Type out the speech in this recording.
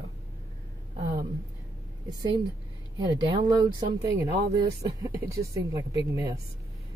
It seemed you had to download something and all this. It just seemed like a big mess.